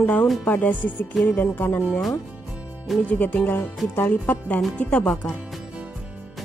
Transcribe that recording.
Daun pada sisi kiri dan kanannya. Ini juga tinggal kita lipat dan kita bakar.